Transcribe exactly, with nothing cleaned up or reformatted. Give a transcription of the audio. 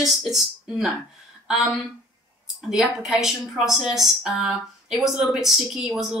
Just, it's, no. Um, the application process, uh, it was a little bit sticky, it was a little